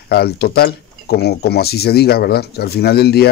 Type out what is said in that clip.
Al total, como así se diga, ¿verdad? Al final del día.